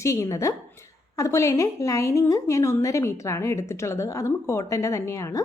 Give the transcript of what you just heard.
ചെയ്യുന്നത്. അതുപോലെ തന്നെ ലൈനിങ് ഞാൻ 1.5 മീറ്ററാണ് എടുത്തിട്ടുള്ളത്. അതും കോട്ടന്റെ തന്നെയാണ്.